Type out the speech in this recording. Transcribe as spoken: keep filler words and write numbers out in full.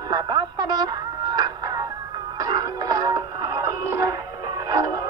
また明日です。